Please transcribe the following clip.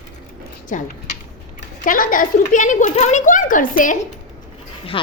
ચાલો. ચાલો, 10 રૂપિયાની ગોઠવણી કોણ કરશે? હા.